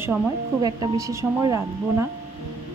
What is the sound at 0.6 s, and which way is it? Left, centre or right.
Speech, centre.